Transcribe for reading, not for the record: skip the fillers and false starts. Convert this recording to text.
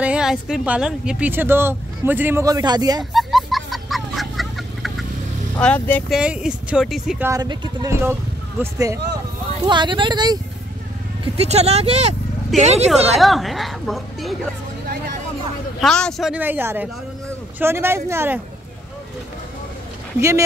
रहे हैं ice cream parlour. ये पीछे दो मुजरिमों को बिठा दिया है और अब देखते हैं इस छोटी सी कार में कितने लोग घुसते हैं। तू आगे बैठ गई, कितनी चला के तेज हो रहा है, बहुत तेज हो। हाँ सोनी भाई जा रहे हैं, सोनी भाई इसमें आ रहे हैं। ये।